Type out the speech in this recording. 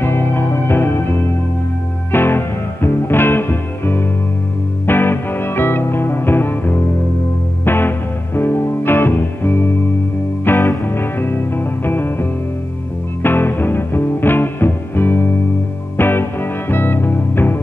(no speech)